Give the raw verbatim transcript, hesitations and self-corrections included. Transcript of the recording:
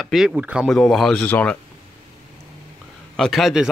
Bit would come with all the hoses on it. Okay, there's